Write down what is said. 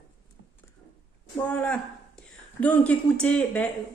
Voilà. Donc écoutez, ben,